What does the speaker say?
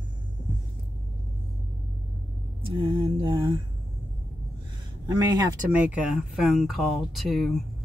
And I may have to make a phone call to